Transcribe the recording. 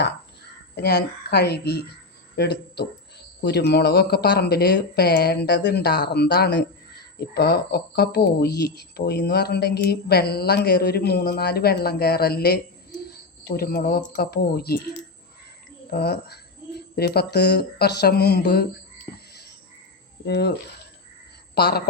ഞാൻ കഴുകി എടുത്തു. കുരുമുളകൊക്കെ പറമ്പിൽ വേണ്ടതുണ്ടാറുന്നതാണ്. ഇപ്പോൾ ഒക്കെ പോയി. പോയി എന്ന് പറഞ്ഞിട്ടുണ്ടെങ്കിൽ വെള്ളം കയറി, ഒരു 3-4 വെള്ളം കയറലിൽ കുരുമുളകൊക്കെ പോയി. ഇപ്പോൾ ഒരു 10 വർഷം മുമ്പ് ഒരു പറ.